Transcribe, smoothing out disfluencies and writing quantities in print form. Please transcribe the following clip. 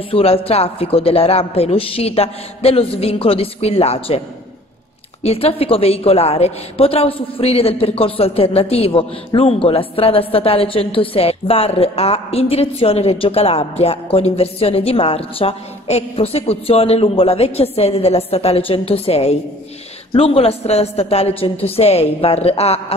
Chiusura al traffico della rampa in uscita dello svincolo di Squillace. Il traffico veicolare potrà usufruire del percorso alternativo lungo la strada statale 106 VAR A in direzione Reggio Calabria con inversione di marcia e prosecuzione lungo la vecchia sede della statale 106. Lungo la strada statale 106 VAR A a